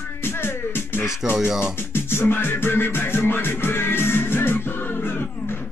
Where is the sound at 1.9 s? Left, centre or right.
Left.